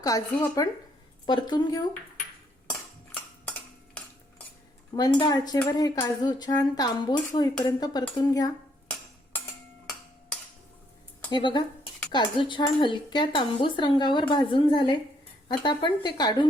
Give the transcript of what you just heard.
काजू आपण परतून घेऊ. मंद आचेवर हे काजू छान तांबूस होईपर्यंत परतून घ्या. हे बघा, काजू छान हलक्या तांबूस रंगावर भाजून झाले. आता आपण ते काढून.